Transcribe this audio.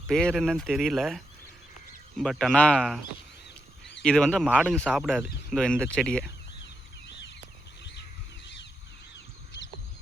பேர் என்னன்னு தெரியல. பட் ஆனால் இது வந்து மாடுங்க சாப்பிடாது இந்த செடியை.